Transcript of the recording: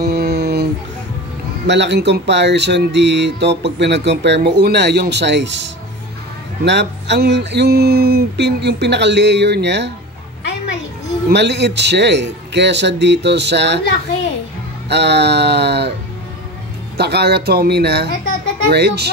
Malaking comparison dito pag pinag-compare mo. Una, yung size. Na yung pinaka-layer niya ay maliit. Maliit siya eh, kesa dito sa Ang laki. Takara Tomy na Ito, Rage.